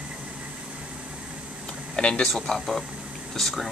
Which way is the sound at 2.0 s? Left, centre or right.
Left.